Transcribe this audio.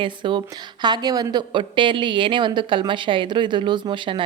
ಹಾಗೆ ಒಂದು ಹೊಟ್ಟೆಯಲ್ಲಿ ಏನೇ ಒಂದು ಕಲ್ಮಶ ಇದ್ದರೂ ಇದು ಲೂಸ್ ಮೋಷನ್.